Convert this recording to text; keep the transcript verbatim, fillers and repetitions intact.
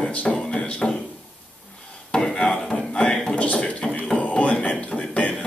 That's known as Lou. Going out in the night, which is fifty below, and into the den.